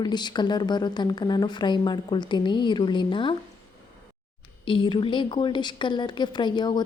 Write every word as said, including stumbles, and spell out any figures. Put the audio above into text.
Goldish colour ಬರೋ ತನಕ ನಾನು ಫ್ರೈ ಮಾಡ್ಕೊಳ್ತೀನಿ ಈರುಳ್ಳಿನ. ಈರುಳ್ಳಿ ಗೋಲ್ಡಿಶ್ ಕಲರ್ಗೆ ಫ್ರೈ ಆಗೋ.